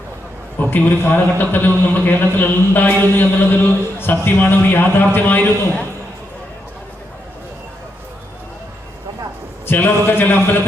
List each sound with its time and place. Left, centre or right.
0.6 s a man's voice: left
9.6 s a man's voice: left